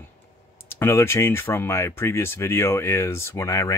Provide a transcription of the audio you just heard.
Another change from my previous video is when I ran